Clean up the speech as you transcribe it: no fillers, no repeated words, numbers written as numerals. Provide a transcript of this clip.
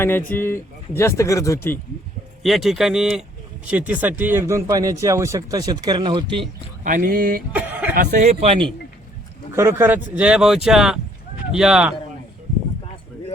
पाण्याची जास्त गरज होती. या ठिकाणी शेतीसाठी एक दोन पाण्याची आवश्यकता शेतकऱ्यांना होती आणि असं हे पाणी खरोखरच जयाभाऊच्या या.